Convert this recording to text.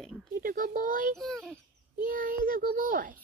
He's a good boy. Yeah, he's a good boy.